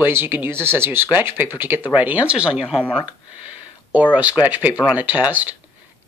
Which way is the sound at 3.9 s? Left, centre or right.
Right.